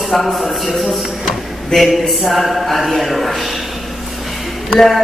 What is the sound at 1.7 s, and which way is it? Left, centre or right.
Speech, left.